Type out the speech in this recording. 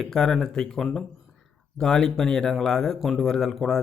எக்காரணத்தை கொண்டும் காலி பணியிடங்களாக கொண்டு வருதல் கூடாது.